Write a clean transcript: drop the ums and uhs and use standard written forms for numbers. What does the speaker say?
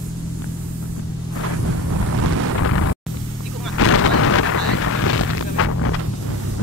Hindi ko nga alam kung paano gawin.